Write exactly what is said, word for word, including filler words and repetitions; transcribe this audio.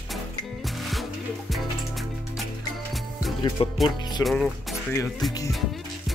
Смотри, подпорки все равно стоят такие.